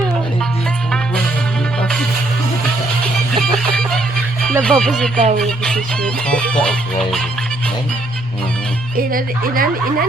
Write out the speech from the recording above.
Ay, di ko ba? Laba pa sa tao posisyon. Kaka, okay. Eh? Inan.